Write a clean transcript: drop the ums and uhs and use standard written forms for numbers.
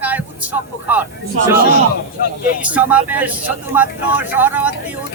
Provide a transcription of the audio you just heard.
উৎসব মুখর। এই সমাবেশ শুধুমাত্র সোহরাওয়ার্দী।